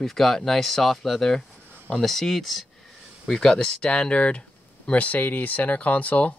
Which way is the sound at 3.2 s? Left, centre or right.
Centre.